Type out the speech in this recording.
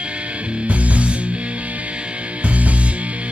(no speech)